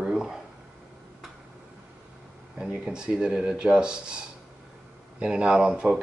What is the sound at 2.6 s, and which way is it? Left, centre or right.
Speech, centre.